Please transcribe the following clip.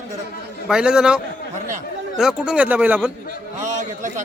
बैलाचं नाव? दादा, कुठून घेतला बैल आपण? हा घेतला.